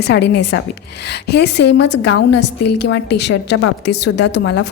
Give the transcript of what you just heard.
साडी नेसावी. हे सेमच गाऊन असतील किंवा टी शर्टच्या बाबतीतसुद्धा तुम्हाला.